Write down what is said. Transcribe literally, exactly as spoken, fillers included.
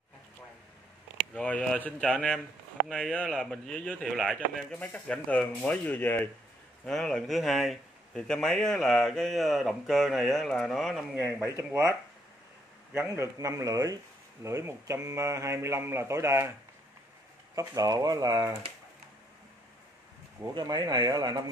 Rồi xin chào anh em. Hôm nay là mình giới thiệu lại cho anh em cái máy cắt rãnh tường mới vừa về đó, lần thứ hai. Thì cái máy là cái động cơ này là nó năm nghìn bảy trăm oát, gắn được năm lưỡi, lưỡi một trăm hai mươi lăm là tối đa. Tốc độ là của cái máy này là năm.